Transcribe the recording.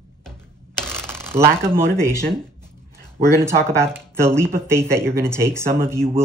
Lack of motivation. We're going to talk about the leap of faith that you're going to take. Some of you will